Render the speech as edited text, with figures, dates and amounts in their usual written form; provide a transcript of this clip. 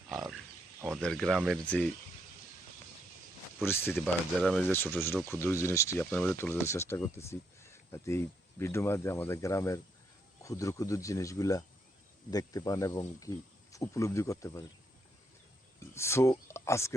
আর আমাদের গ্রামের যে পরিস্থিতি বা গ্রামের যে ছোটো ছোটো ক্ষুদ্র জিনিসটি আপনাদের মধ্যে তুলে ধরার চেষ্টা করতেছি, যাতে এই ভিডিওর মাধ্যমে আমাদের গ্রামের ক্ষুদ্র ক্ষুদ্র জিনিসগুলা দেখতে পান এবং কি উপলব্ধি করতে পারেন। সো আজকে।